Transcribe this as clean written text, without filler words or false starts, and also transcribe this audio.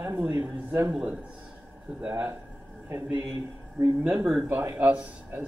Family resemblance to that can be remembered by us as